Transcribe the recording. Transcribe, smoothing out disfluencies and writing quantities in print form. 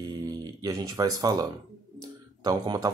E a gente vai se falando. Então, como eu estava